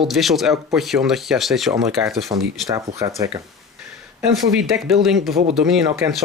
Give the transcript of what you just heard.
Het wisselt elk potje omdat je steeds weer andere kaarten van die stapel gaat trekken. En voor wie deckbuilding bijvoorbeeld Dominion al kent,